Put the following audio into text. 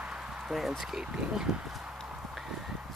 Landscaping.